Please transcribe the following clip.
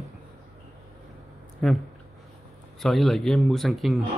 So với lại cái Musang King.